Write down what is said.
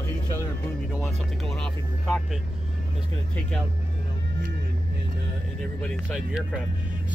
Hit each other and boom, you don't want something going off in your cockpit that's going to take out, you know, you and everybody inside the aircraft.